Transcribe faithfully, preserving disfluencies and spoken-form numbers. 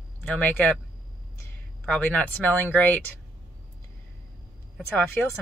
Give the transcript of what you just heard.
No makeup, probably not smelling great. That's how I feel sometimes.